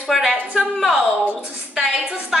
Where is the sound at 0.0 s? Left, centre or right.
Centre.